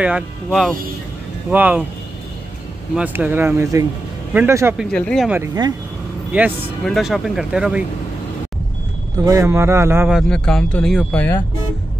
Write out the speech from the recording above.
यार वाह वाह, मस्त लग रहा है, amazing. Window shopping चल रही है हमारी, हैं? Yes, window shopping करते रहो भाई। तो भाई हमारा इलाहाबाद में काम तो नहीं हो पाया।